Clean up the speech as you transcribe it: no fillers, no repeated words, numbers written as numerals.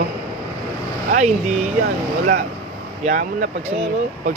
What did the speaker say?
Ay, hindi yan. Wala. Yaman mo na pag